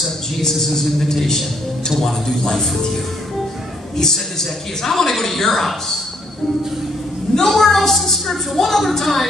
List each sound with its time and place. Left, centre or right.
0.4 s speech: centre
4.0 s speech: centre
7.3 s speech: centre